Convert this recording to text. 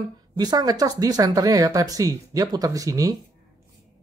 Bisa ngecas di senternya ya, Type C. Dia putar di sini.